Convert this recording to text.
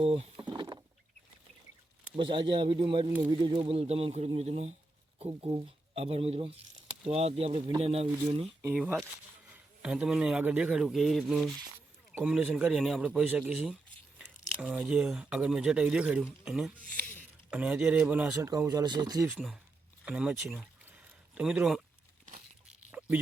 બસ આજે આ video મારીનો video જોવા બદલ તમામ ખેડૂત મિત્રોનો ખૂબ ખૂબ આભાર મિત્રો. તો આ હતી આપણે ભીંડાના વિડીયોની એ વાત, અને તમને આગળ દેખાડ્યું કે એ રીતનું કોમ્બિનેશન કરી અને આપણે પૈસા શકીએ છીએ, જે આગળ મેં જટાયું દેખાડ્યું એને. અને અત્યારે પણ આ છંટકાવ ચાલે છે થ્રીપ્સનો અને મચ્છીનો. તો મિત્રો.